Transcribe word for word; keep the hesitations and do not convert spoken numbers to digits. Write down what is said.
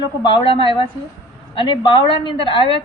લોકો બાવળામાં આવ્યા છીએ અને બાવળાની અંદર આવ્યા.